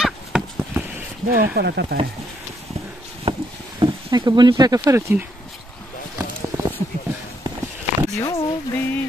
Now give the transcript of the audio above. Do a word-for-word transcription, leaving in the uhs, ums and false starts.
Bă, acolo, tata aia. Hai că bunii pleacă fără tine. Iubi.